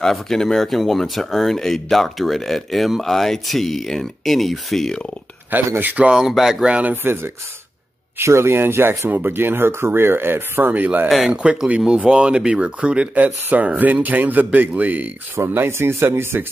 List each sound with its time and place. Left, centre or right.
0.0 s speech: centre
5.5 s speech: right
6.1 s speech: centre
6.8 s speech: right
8.2 s speech: right
10.7 s speech: right
11.1 s speech: centre
11.4 s speech: right
15.3 s speech: right